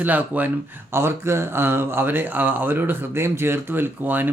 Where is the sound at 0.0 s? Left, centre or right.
Right.